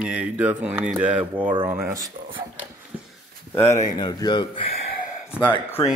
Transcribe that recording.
Yeah, you definitely need to add water on that stuff. That ain't no joke. It's not cream.